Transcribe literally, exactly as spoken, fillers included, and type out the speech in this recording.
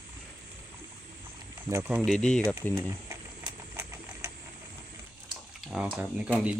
เดี๋ยวของดีๆครับทีนี้ เอาครับในกล้องดี